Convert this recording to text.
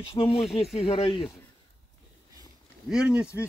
Мужність і героїзм, вірність.